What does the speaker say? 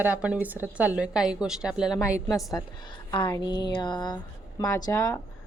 आपण विसरत चाललो आहे, काही गोष्टी आपल्याला माहीत नसतात. आणि माझ्या.